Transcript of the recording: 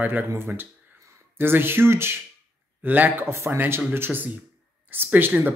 Black Movement. There's a huge lack of financial literacy, especially in the